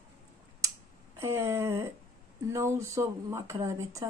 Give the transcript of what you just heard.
No uso máscara de pestañas.